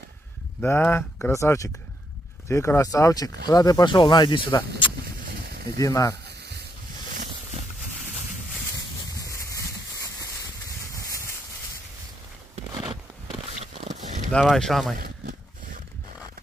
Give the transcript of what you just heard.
Да, красавчик. Ты красавчик. Куда ты пошел? На, иди сюда. Иди на. Давай, шамай.